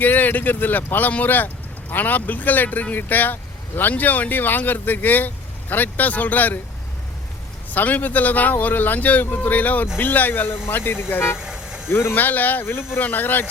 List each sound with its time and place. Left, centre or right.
0.0 s speech: left
7.7 s speech: left
11.3 s vehicle: centre
11.9 s speech: left
12.1 s speech: left
12.6 s speech: left
13.0 s speech: left